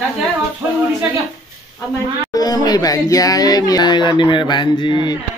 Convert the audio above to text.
मेरो भान्जी आयो, माया गर्ने मेरो भान्जी।